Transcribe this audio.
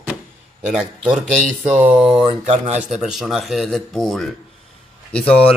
El actor que hizo, encarna a este personaje Deadpool, hizo